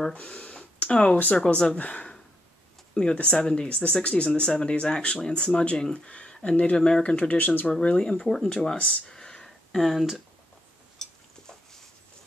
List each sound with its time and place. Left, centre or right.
0.1 s a sound: left
0.7 s speech: left
7.3 s speech: left
8.0 s speech: centre
8.8 s a sound: centre
9.8 s speech: centre